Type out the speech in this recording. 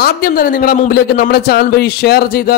ആദ്യം തന്നെ നിങ്ങളുടെ മുമ്പിലേക്ക് നമ്മുടെ ചാനൽ വഴി ഷെയർ ചെയ്ത